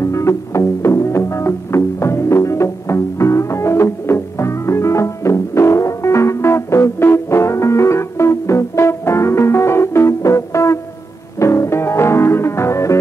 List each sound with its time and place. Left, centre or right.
0.0 s music: left